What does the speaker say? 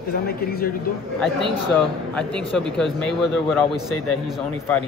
Does that make it easier to do? I think so. I think so because Mayweather would always say that he's only fighting.